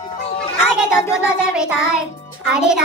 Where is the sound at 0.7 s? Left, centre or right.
Centre.